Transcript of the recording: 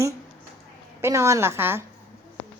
ไปนอนเหรอคะ?